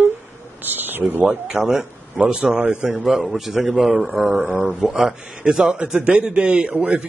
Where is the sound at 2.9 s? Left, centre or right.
Centre.